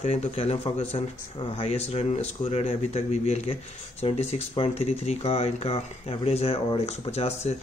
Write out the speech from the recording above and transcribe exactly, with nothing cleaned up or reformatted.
करें तो Callum Ferguson highest run scorer है अभी तक B B L के, छिहत्तर पॉइंट तीन तीन का इनका एवरेज है और एक सौ पचास से।